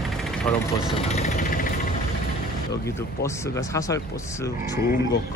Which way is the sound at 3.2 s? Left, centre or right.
Centre.